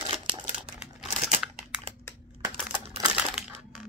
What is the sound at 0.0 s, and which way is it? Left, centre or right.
Crumpling, right.